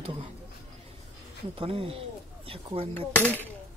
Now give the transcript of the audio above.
Toni ya kue nete.